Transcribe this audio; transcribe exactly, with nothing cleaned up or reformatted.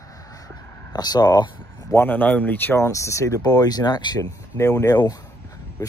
That's our one and only chance to see the boys in action. Nil nil with